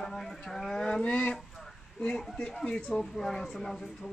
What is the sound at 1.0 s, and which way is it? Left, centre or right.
Speech, left.